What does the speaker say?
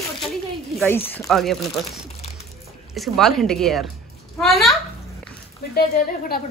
Guys आ गए अपने पास। इसके बाल खिंड गए यार। हाँ ना बेटे, दे दे फटाफट।